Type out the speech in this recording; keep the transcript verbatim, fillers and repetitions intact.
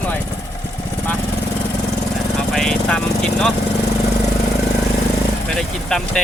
หน่อย ไป เอาไปตำกินเนาะ ไม่ได้กินตำแต